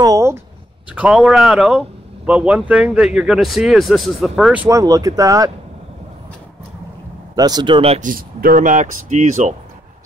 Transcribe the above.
Old to Colorado, but one thing that you're going to see is this is the first one. Look at that. That's a Duramax diesel.